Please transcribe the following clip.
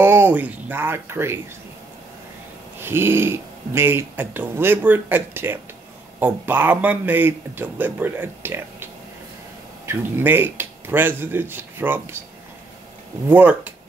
He's not crazy. He made a deliberate attempt. Obama made a deliberate attempt to make President Trump's work.